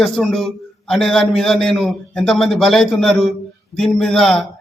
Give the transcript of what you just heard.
చేస్తుండు అనే దాని మీద నేను ఎంతమంది బలవుతున్నారు దీని మీద.